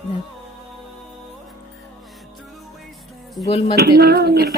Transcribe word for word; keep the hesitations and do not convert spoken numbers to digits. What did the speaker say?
गोल मत देना उसको। कितना।